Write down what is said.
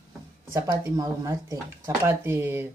சப்பாத்தி மாவு மாதிரி சப்பாத்தி.